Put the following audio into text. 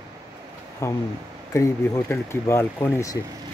हम करीबी होटल की बालकोनी से।